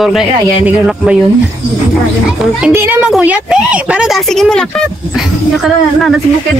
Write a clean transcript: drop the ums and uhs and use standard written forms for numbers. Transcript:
Ay, hindi ko lakbayon. Hindi na maguyat eh. Para dasig imo lakat. Nakara na, nasa bukid.